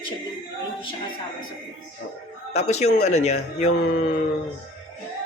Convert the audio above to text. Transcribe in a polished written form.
Siya binibili, hindi siya kasama sa price. Oo. Tapos yung ano niya, yung